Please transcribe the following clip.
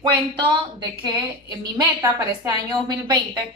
Cuento de que mi meta para este año 2020